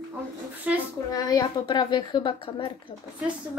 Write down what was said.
Wszyscy, W ogóle ja poprawię chyba kamerkę. Bo wszyscy.